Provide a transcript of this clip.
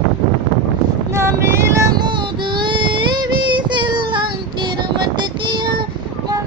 ගමේ ළමෝ දුවේ වී සෙල්ලම් කෙරුමට කියා.